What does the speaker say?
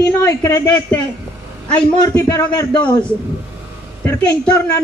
Di noi credete ai morti per overdose, perché intorno a